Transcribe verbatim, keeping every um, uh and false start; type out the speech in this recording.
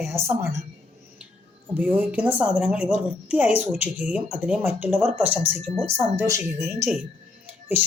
പ്രയാസമാണ്. ഉപയോഗിക്കുന്ന സാധനങ്ങൾ ഇവർ വൃത്തിയായി സൂക്ഷിക്കുകയും അതിനെ മറ്റുള്ളവർ പ്രശംസിക്കുമ്പോൾ സന്തോഷിക്കുകയും ചെയ്യും.